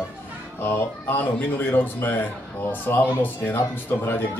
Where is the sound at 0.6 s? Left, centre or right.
Left.